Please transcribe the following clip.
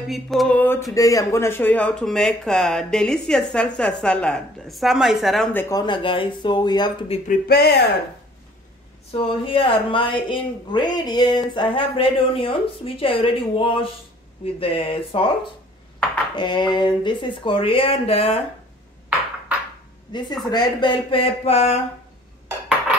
People, today I'm going to show you how to make a delicious salsa salad. Summer is around the corner, guys, so we have to be prepared. So here are my ingredients. I have red onions, which I already washed with the salt, and this is coriander, this is red bell pepper.